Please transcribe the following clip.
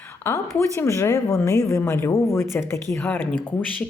А потім вже вони вимальовуються в такі гарні кущики.